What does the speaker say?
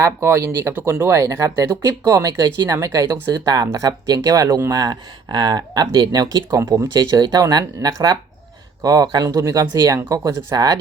ก็ยินดีกับทุกคนด้วยนะครับ แต่ทุกคลิปก็ไม่เคยชี้นำให้ใครต้องซื้อตามนะครับ เพียงแค่ว่าลงมา อัปเดตแนวคิดของผมเฉยๆเท่านั้นนะครับ ก็การลงทุนมีความเสี่ยงก็ควรศึกษา